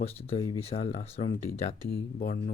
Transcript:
অবস্থিত এই বিশাল আশ্রমটি জাতি, বর্ণ।